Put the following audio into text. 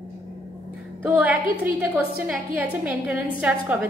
তো একই থ্রিতে কোশ্চেন একই আছে, মেনটেন্যান্স চার্জ কবে।